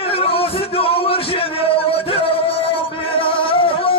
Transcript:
Lɣus d uwercid ya wa Rebbi,